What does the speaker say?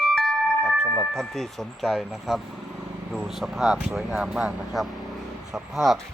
ครับสำหรับท่านที่สนใจนะครับ ดูสภาพสวยงามมากนะครับ สภาพ